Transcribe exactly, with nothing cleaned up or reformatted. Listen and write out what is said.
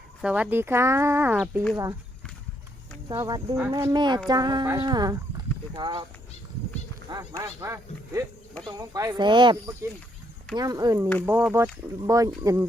สวัสดีค่ะ ปีวะสวัสดีแม่แม่ๆจ้า สวัสดีครับ มามามาเอ๊ะมาต้องลงไป แซ่บ มากิน ย่ำอื่นนี่บ่บ่บ่อัน